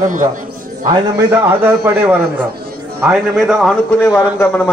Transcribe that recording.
ఆయన మీద ఆధారపడే వారంగా, ఆయన మీద ఆనుకునే వారంగా మనం.